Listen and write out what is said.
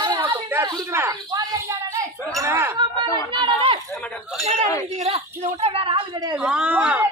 டேய், சுருக்குண்ணே. சுருக்குண்ணே. இதை விட்டா வேற ஆளு கிடையாது.